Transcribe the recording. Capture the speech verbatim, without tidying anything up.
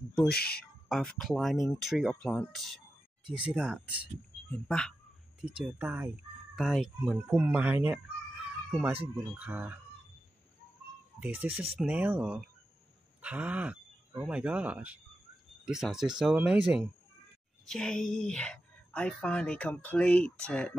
Bush of climbing tree or plant. Do you see that? เห็นปะที่เจอใต้ใต้เหมือนพุ่มไม้เนี่ยพุ่มไม้ซึ่งอยู่บนหลังคา This is a snail. ทาก Oh my gosh, this house is so amazing. Yay! I finally completed.